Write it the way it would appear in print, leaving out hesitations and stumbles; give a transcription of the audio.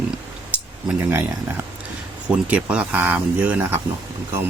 มันยังไงอะนะครับ คนเก็บเพราะศรัทธามันเยอะนะครับเนาะมันก็